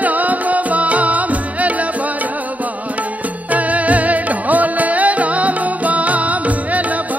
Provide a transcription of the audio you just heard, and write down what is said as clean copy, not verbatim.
રામવા મેલ ભરવાડી, એ ઢોલે રામવા મેલ.